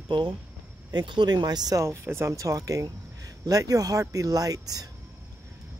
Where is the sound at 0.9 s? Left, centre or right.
Right.